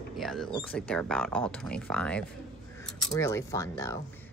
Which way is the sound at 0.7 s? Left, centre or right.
Centre.